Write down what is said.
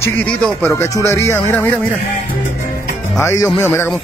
Chiquitito, pero qué chulería. Mira, mira, mira. Ay, Dios mío, mira cómo.